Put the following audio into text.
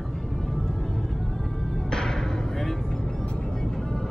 Ready?